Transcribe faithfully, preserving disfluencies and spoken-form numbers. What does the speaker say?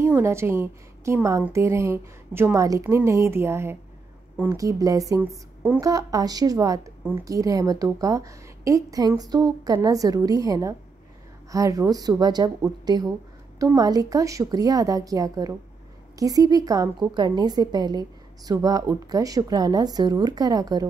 होना चाहिए कि मांगते रहें जो मालिक ने नहीं दिया है। उनकी ब्लेसिंग्स, उनका आशीर्वाद, उनकी रहमतों का एक thanks तो करना ज़रूरी है ना। हर रोज़ सुबह जब उठते हो तो मालिक का शुक्रिया अदा किया करो। किसी भी काम को करने से पहले सुबह उठकर शुक्राना ज़रूर करा करो।